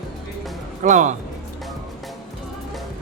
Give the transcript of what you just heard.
കൊള്ളാമോ?